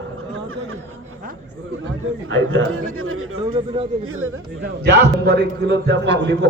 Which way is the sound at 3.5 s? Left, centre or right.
Right.